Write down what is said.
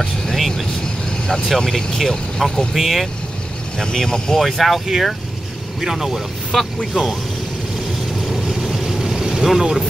In English. Y'all tell me they killed Uncle Ben. Now me and my boys out here, we don't know where the fuck we going. We don't know where the